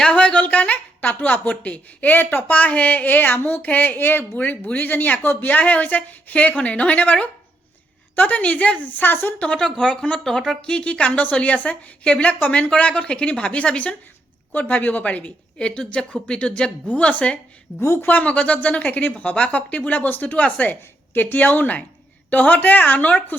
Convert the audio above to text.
হৈ গ'ল কাৰণে তাতো আপত্তি। এই টপাহে, এই আমুকহে, এই বুঢ়ীজনী আকৌ বিয়াহে হৈছে, সেইখনেই নহয়নে বাৰু? তহঁতে নিজে চাচোন, তহঁতৰ ঘৰখনত তহঁতৰ কি কি কাণ্ড চলি আছে। সেইবিলাক কমেণ্ট কৰাৰ আগত সেইখিনি ভাবি চাবিচোন। ক'ত ভাবিব পাৰিবি? এইটোত যে খুপৰিটোত যে গু আছে, গু খোৱা মগজত জানো সেইখিনি ভবা শক্তি বোলা বস্তুটো আছে? কেতিয়াও নাই। তহঁতে আনৰ।